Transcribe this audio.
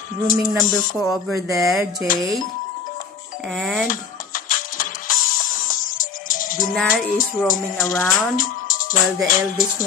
Grooming number 4 over there, Jay. And Dinar is roaming around while the eldest